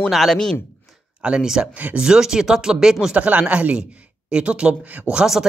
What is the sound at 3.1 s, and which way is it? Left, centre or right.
Speech, right.